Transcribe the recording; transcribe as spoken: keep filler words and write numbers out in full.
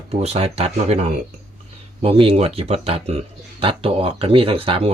ปูสายตัดเนาะพี่น้อง บ่มีงวดที่บ่ตัด ตัดตัวออกก็มีทั้งสามงวด